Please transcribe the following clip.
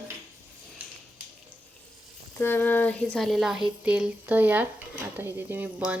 तर हे झालेलं आहे तेल तयार. आता हे तिथे मी बंद.